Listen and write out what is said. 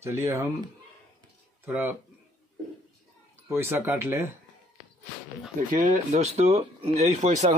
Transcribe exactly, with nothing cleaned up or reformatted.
चलिए हम थोड़ा पैसा काट लें। देखिए दोस्तों, यही पैसा।